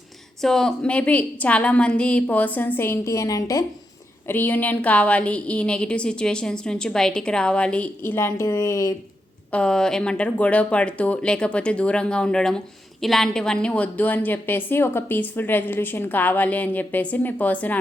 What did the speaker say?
So maybe చాలామంది persons ఏంటి అని అంటే రీయూనియన్ కావాలి, ఈ నెగిటివ్ సిచ్యువేషన్స్ నుంచి బయటికి రావాలి, ఇలాంటివి ఏమంటారు గొడవ పడుతూ లేకపోతే దూరంగా ఉండడం ఇలాంటివన్నీ వద్దు అని చెప్పేసి ఒక పీస్ఫుల్ రెజల్యూషన్ కావాలి అని చెప్పేసి మీ పర్సన్.